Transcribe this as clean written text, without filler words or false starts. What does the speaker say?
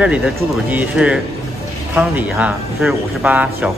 这里的猪肚鸡是汤底哈，是58小。